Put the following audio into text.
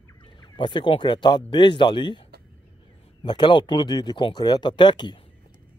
Vai ser concretado desde ali, naquela altura de concreto até aqui.